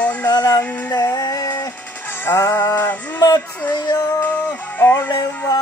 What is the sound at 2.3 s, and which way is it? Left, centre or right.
Music, left.